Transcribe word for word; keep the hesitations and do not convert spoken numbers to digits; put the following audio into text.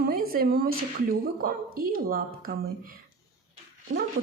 Ми займемося клювиком і лапками. Нам